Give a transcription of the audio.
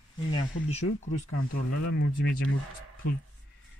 Bunda ham xuddi shu kruiz kontrollar, multimedia pult.